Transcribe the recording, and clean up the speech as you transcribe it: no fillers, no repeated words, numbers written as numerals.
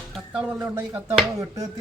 കത്താൾ വല്ലതും ഉണ്ടെങ്കിൽ കത്താളോ വെട്ടുകത്തി.